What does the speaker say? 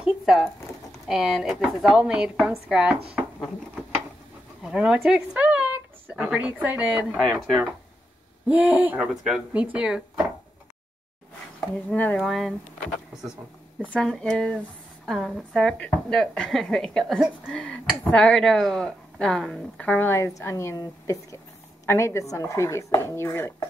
Pizza. And this is all made from scratch. I don't know what to expect. I'm pretty excited. I am too. Yay! I hope it's good. Me too. Here's another one. What's this one? This one is sourdough caramelized onion biscuits. I made this one previously, and you really